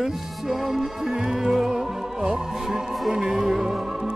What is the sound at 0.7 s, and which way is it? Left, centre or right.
Speech, centre.